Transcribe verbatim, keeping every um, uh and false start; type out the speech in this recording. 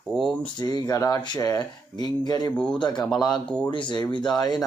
ஓம் ஸ்ரீ கடாட்ச கிங்கரி பூத கமலாகோடி சேவிதாய.